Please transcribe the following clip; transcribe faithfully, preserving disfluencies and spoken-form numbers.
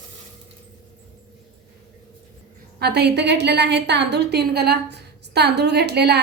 आता इथं घेतलेला आहे तांदूळ, तीन गला तांदूळ घेतलेला.